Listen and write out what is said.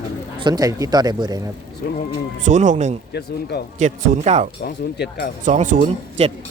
สนใจติดต่อได้เบอร์ใดนะครับ 061 061 709 709 2079 207